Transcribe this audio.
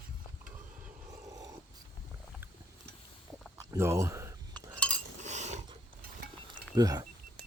No. Pycha.